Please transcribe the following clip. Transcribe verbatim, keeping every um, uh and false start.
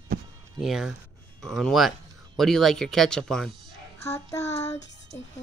Yeah. On what? What do you like your ketchup on? Hot dogs.